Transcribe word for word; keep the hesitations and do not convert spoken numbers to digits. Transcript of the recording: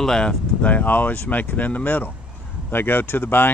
Left, they always make it in the middle. They go to the bank.